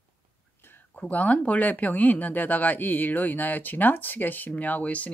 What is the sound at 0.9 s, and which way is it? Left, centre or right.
Speech, left.